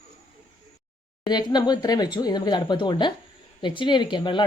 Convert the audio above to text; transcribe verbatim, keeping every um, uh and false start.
ഇതിലേക്ക് നമ്മൾ ഇത്രയും വെച്ചു. ഇനി നമുക്ക് അടുപ്പത്ത് കൊണ്ട് വെച്ച് വേവിക്കാം. വെള്ളം.